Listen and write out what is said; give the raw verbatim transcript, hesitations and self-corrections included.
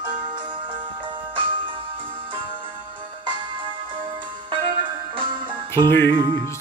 Please.